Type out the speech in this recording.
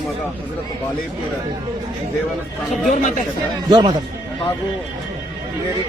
ಗ್ರಾಮದ ಹಜರತ್ ಬಾಲೇಪೀರ ದೇವಸ್ಥಾನದ ಜೋರ್ ಮಾತಾಡಿ. ಹಾಗೂ ಇದೇ.